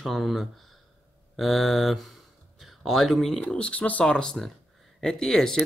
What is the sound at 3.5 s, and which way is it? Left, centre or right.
Speech, centre.